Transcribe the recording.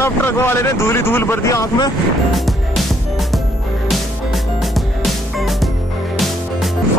Truck वाले ने धूल ही धूल भर दी आंख में।